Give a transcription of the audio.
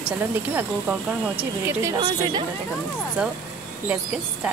ଚାଲନ୍ତୁ ଦେଖିବା ଆଗକୁ କ'ଣ କ'ଣ ହେଉଛି। ଭିଡ଼ିଓଟି ଲାଷ୍ଟ ପର୍ଯ୍ୟନ୍ତ ଦେଖନ୍ତୁ। So let's get start.